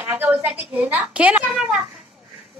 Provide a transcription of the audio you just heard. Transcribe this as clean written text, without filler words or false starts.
আগে ওই সাইডে খেয়ে না। খেয়ে না।